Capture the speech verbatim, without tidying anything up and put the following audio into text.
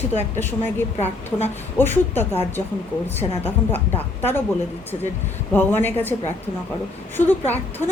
তো একটা সময় গিয়ে প্রার্থনা, ওষুধটা কাজ যখন করছে না তখন ডাক্তারও বলে দিচ্ছে যে ভগবানের কাছে প্রার্থনা করো। শুধু প্রার্থনা।